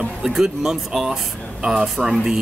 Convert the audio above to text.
A good month off from the